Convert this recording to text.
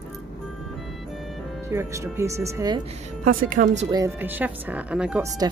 Two extra pieces here. Plus it comes with a chef's hat, and I got Steph